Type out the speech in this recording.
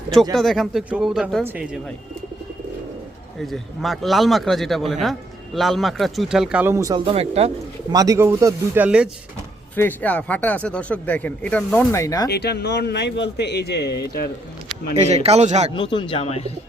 চোখটা দেখান তো একটু কবুতরটা। এই যে ভাই, এই যে লাল মাকড়া যেটা বলে না, লাল মাকড়া চুইঠাল কালো মুসালদম একটা মাদি কবুতর, দুইটা লেজ ফ্রেশ ফাটা আছে। দর্শক দেখেন, এটা নন নাই না? এটা নন নাই বলতে এই যে এটার মানে এই যে কালো ঝাঁক, নতুন জামাই।